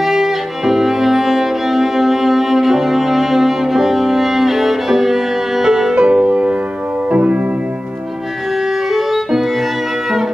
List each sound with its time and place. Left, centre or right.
0.0 s music: centre
7.1 s music: right
8.9 s music: centre